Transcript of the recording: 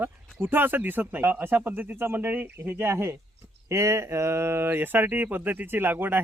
कुठं असं दिसत नाही. अशा पद्धतीचं मंडळी हे जे आहे हे SRT पद्धतीची लागवड आहे.